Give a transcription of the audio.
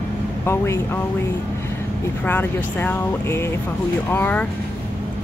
Always, always be proud of yourself and for who you are.